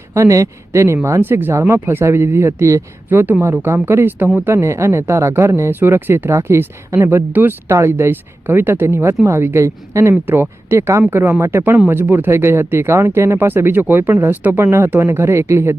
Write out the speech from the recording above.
અને તેની માનસિક જાળમાં ફસાવી દીધી હતી. જો તું મારું કામ કરીશ તો હું તને અને તારા ઘરને સુરક્ષિત રાખીશ અને બધું જ ટાળી દઈશ. કવિતા તેની વાતમાં આવી ગઈ અને મિત્રો, તે કામ કરવા માટે પણ મજબૂર થઈ ગઈ હતી, કારણ કે એના પાસે બીજો કોઈ પણ રસ્તો પણ ન હતો અને ઘરે એકલી હતી.